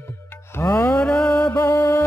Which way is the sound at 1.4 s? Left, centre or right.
Left.